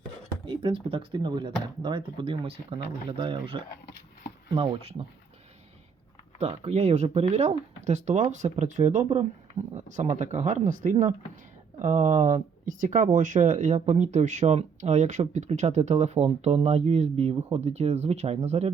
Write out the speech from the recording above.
І, в принципі, так стильно виглядає. Давайте подивимося, як вона виглядає вже наочно. Так, я її вже перевіряв, тестував, все працює добре. Сама така гарна, стильна. Із цікавого, що я помітив, що якщо підключати телефон, то на USB виходить звичайне заряджання.